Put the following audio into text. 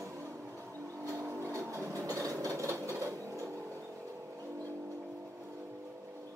(no speech)